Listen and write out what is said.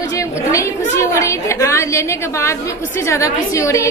मुझे उतनी ही खुशी हो रही थी, आज लेने के बाद भी उससे ज्यादा खुशी हो रही है।